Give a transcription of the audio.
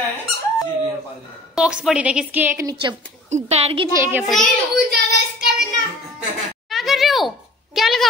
Box पड़ी थी किसकी, एक नीचे पैर की थी, एक पड़ी। क्या कर रहे हो, क्या लगा?